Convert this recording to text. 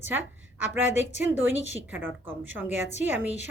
আপনারা দেখছেন দৈনিক শিক্ষা.com, সঙ্গে আছি আমি।